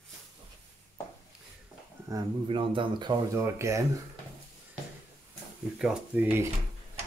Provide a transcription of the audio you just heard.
And moving on down the corridor again, we've got the